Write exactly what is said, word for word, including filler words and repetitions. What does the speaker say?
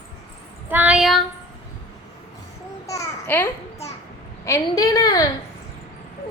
തായ. ഏ, എന്തിന്?